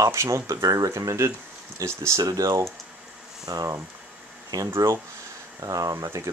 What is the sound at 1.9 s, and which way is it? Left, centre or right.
Speech, right.